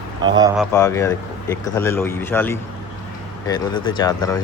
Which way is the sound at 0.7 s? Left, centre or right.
Centre.